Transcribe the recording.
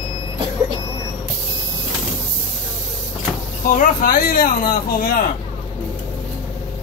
后边还一辆呢，后边。